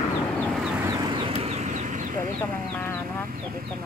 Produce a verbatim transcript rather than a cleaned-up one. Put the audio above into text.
ตัวเล็กกำลังมานะคะตัวเล็กกำลัง